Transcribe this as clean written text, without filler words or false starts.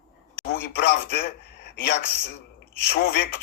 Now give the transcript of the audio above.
I prawdy, jak człowiek,